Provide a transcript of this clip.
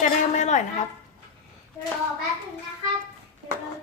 จะได้ไม่อร่อยนะครับ รอแป๊บนึงนะครับเดี๋ยวเรา